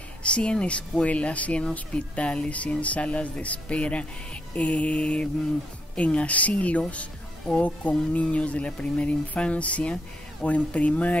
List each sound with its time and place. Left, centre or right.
0.2 s speech: left